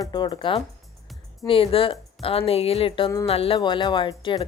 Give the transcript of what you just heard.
ഇട്ട് കൊടുക്കാം. ഇനി ഇത് ആ നെയ്യിലിട്ടൊന്ന് നല്ലപോലെ വഴറ്റിയെടുക്കാം.